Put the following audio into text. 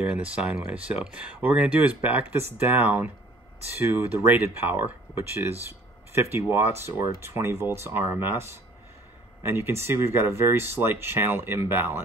In the sine wave. So what we're going to do is back this down to the rated power, which is 50 watts or 20 volts RMS. And you can see we've got a very slight channel imbalance.